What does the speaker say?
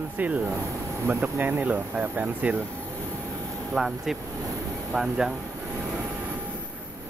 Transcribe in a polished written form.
Pensil bentuknya ini loh, kayak pensil lancip panjang.